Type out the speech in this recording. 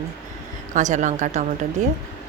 কাঁচা লঙ্কা টমেটো দিয়ে।